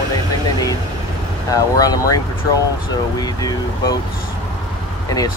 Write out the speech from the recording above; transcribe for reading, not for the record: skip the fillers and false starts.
Anything they need. We're on the Marine Patrol, so we do boats, any